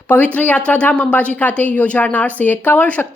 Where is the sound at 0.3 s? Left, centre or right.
Left.